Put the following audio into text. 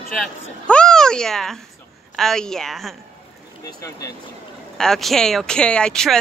Jackson. Oh, yeah. Oh, yeah. They start dancing. Okay, I trust.